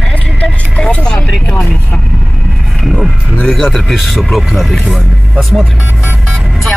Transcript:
Пробка на 3 километра. Ну, навигатор пишет, что пробка на 3 километра. Посмотрим.